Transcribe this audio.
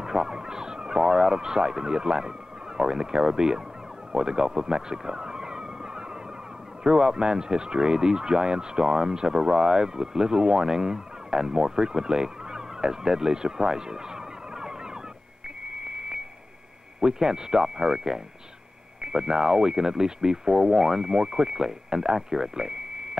Tropics, far out of sight in the Atlantic or in the Caribbean or the Gulf of Mexico. Throughout man's history, these giant storms have arrived with little warning and, more frequently, as deadly surprises. We can't stop hurricanes, but now we can at least be forewarned more quickly and accurately.